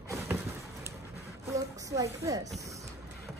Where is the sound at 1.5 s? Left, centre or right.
Centre.